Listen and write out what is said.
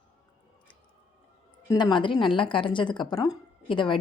இந்த மாதிரி நல்லா கரைஞ்சதுக்கப்புறம் இதை.